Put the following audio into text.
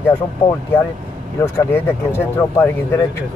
Ya son para voltear y los carriles de aquí al centro para seguir derecho.